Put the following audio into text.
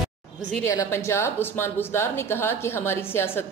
वज़ीर आला पंजाब उस्मान बुज़दार ने कहा कि हमारी सियासत।